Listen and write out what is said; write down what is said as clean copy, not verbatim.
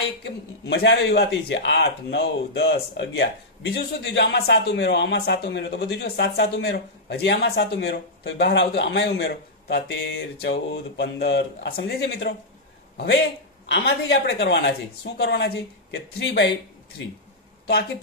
એક મજા આવે એવી વાત એ છે. 8, 9, 10, 11. બીજું શું થયું? જો આમાં 7 ઉમેરો, આમાં 7 ઉમેરો, તો બધું જો 7 7 ઉમેરો, હજી આમાં 7 ઉમેરો તો બહાર આવતો, આમાંય ઉમેરો તો આ 13, 14, 15. આ સમજે છે મિત્રો? હવે આમાંથી જ આપણે કરવાના છે. શું કરવાના છે કે 3 બાય 3. તો આખી.